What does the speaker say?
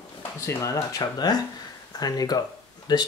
You see like that chap there, and you've got this